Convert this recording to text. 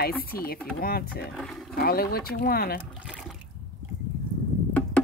Iced tea if you want to. Call it what you wanna.